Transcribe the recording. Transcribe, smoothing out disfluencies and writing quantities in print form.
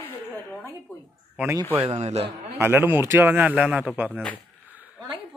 ഉണങ്ങിപ്പോയതാണ് അല്ലേ? അല്ലാണ്ട് മുറിച്ച് കളഞ്ഞ അല്ലാന്നാട്ടോ പറഞ്ഞത്.